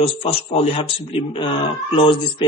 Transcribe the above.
First of all, you have to simply close this page.